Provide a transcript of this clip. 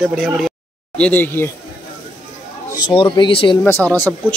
बढ़िया बढ़िया। ये देखिए 100 रुपये की सेल में सारा सब कुछ।